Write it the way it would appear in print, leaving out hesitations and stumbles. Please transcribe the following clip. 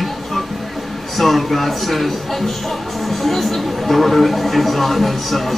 So God says, they would exalt themselves.